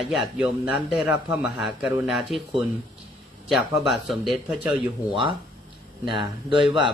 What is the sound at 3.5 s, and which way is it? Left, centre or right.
Speech, centre.